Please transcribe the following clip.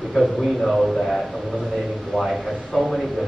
Because we know that eliminating blight has so many benefits.